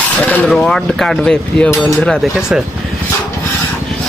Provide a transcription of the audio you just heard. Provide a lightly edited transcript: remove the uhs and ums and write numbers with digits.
এখন রড কাটবে প্রিয় বন্ধুরা, দেখেছে?